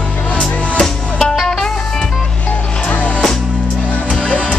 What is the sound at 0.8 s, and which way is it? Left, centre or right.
Music, centre.